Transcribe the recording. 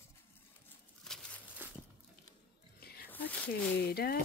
Okay, dan.